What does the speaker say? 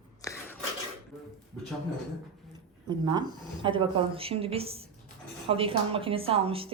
Bıçak nerede? Bilmem. Hadi bakalım. Şimdi biz halı yıkama makinesi almıştık.